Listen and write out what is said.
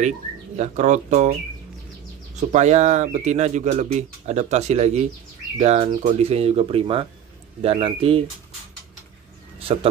Ya, kroto, supaya betina juga lebih adaptasi lagi dan kondisinya juga prima. Dan nanti setelah